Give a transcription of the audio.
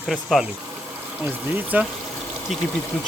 Кристалів. Ось дивіться, тільки підключив.